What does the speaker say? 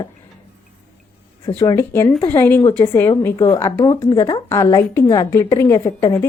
So చూడండి ఎంత shining వచ్చేసాయో మీకు అర్థమవుతుంది కదా, ఆ లైటింగ్, ఆ గ్లిటరింగ్ ఎఫెక్ట్ అనేది.